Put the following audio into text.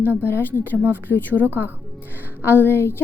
Обережно тримав ключ у руках. Але